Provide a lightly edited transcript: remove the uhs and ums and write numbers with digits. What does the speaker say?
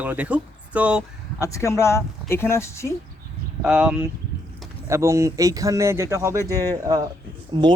দেখুক। তো আজকে আমরা এখানে আসছি এবং এইখানে যেটা হবে যে বোট।